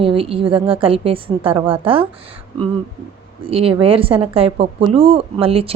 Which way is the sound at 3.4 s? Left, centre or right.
Right.